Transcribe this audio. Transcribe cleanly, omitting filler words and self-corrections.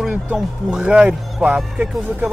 Tão porreiro, pá. Porque é que eles acabaram?